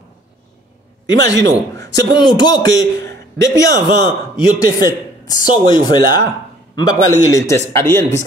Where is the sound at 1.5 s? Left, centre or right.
Centre.